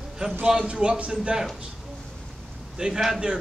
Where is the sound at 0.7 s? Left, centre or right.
Right.